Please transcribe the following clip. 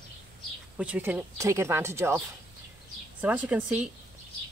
which we can take advantage of. So as you can see,